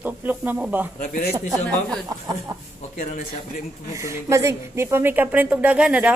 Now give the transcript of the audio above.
Tuplok na mo ba? Rubberized ni siya, ma'am. Okay ra na siya. Pwede mo. Masig di pa mi ka-print og daghan na.